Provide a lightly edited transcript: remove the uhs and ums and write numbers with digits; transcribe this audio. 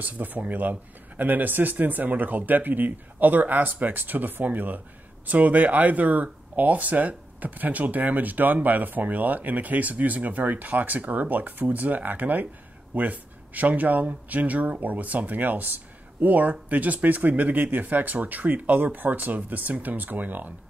Of the formula, and then assistants and what are called deputy, other aspects to the formula. So they either offset the potential damage done by the formula in the case of using a very toxic herb like Fuzi aconite with Shengjiang, ginger, or with something else, or they just basically mitigate the effects or treat other parts of the symptoms going on.